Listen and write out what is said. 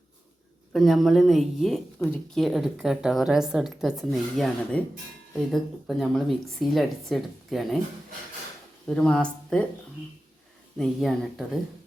ഇപ്പം നമ്മൾ നെയ്യ് ഉരുക്കി എടുക്കുക കേട്ടോ. കുറേ ദിവസം എടുത്ത് വെച്ച നെയ്യാണത്. ഇത് ഇപ്പം നമ്മൾ മിക്സിയിൽ അടിച്ചെടുക്കുകയാണ്. ഒരു മാസത്തെ നെയ്യാണ് ഇട്ടത്.